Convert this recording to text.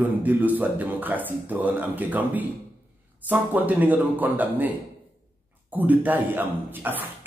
Doon dellu soit démocratie te woon am ca Gambie, sans compter ni nga doon condamné coup d'état yi am ci Afrique.